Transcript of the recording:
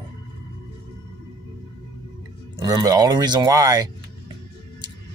Remember, the only reason why